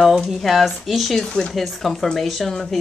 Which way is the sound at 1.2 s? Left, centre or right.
Centre.